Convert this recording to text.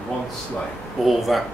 One slate. All that.